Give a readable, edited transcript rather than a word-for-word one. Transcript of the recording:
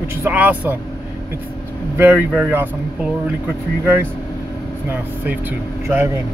Which is awesome. It's very, very awesome. Let me pull over really quick for you guys. It's now safe to drive and